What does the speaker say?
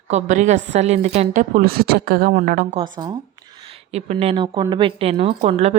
కొబ్బరి గసగసాలు ఎందుకంటే పులుసు చిక్కగా ఉండడం కోసం. ఇప్పుడు నేను కుండ పెట్టాను. కుండలో.